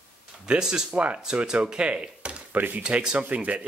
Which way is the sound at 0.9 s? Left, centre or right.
Right.